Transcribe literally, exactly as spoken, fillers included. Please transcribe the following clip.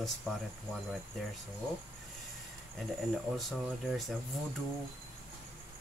Transparent one right there. So and and also there's a voodoo.